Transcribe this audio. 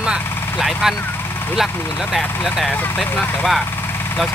หลายพันหรือหลักหมื่นแล้วแต่สเต็ปนะแต่ว่า เรา